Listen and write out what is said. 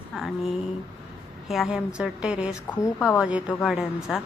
आणि हे आहे आमचं टेरेस. खूप आवाज येतो गाड्यांचा.